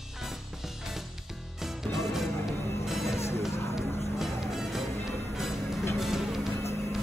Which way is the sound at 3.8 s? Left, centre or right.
Left.